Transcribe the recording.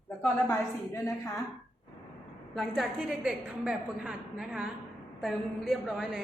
แล้วก็ระบายสีด้วยนะคะ หลังจากที่เด็กๆทำแบบฝึกหัดนะคะ เติมเรียบร้อยแล้ว